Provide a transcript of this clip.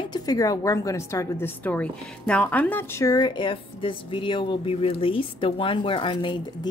To figure out where I'm going to start with this story. Now, I'm not sure if this video will be released, the one where I made